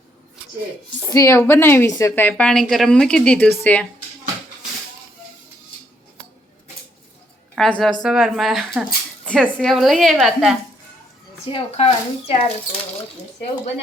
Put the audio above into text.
સેવ બનાવી છે, ત્યાં પાણી ગરમ મૂકી દીધું છે. આજે સવારમાં જે સેવ લઈ આવ્યા હતા, સેવ ખાવાનો વિચાર હતો એટલે સેવ.